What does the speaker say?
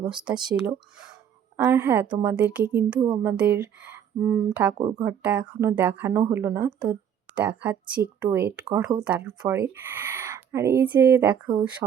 ব্যবস্থা ছিল। আর হ্যাঁ, তোমাদেরকে কিন্তু আমাদের ঠাকুর ঘরটা এখনও দেখানো হলো না, তো দেখাচ্ছি, একটু ওয়েট করো তারপরে। আর এই যে দেখো।